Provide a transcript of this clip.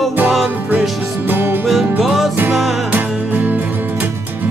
One precious moment was mine.